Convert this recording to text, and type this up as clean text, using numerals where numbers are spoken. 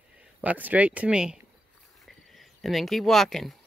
Walk straight to me. And then keep walking.